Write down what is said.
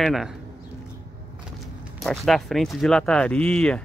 Parte da frente de lataria.